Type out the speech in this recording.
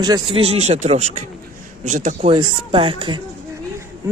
Вже свіжіше трошки. Вже такої спеки.